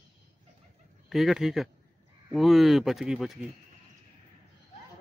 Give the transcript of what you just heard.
ठीक है ठीक है। ओए बच गई बच गई।